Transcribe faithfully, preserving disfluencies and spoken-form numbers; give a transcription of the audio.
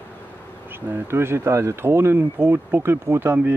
Schnell durch jetzt, also Drohnenbrut, Buckelbrut haben wir.